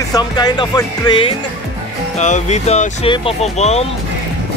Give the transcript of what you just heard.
Some kind of a train with the shape of a worm.